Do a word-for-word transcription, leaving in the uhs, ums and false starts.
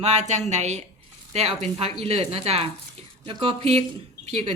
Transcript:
ว่าจังใดแต่เอาเป็นผักอีเลิศเนาะจ้าแล้วก็พริกพริก。